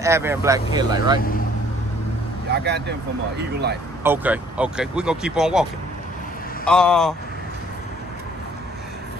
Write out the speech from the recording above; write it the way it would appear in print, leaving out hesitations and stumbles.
Advan Black headlight, right? Yeah, I got them from Eagle Light. Okay. We're gonna keep on walking.